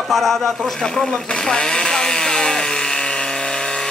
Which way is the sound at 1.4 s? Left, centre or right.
Centre.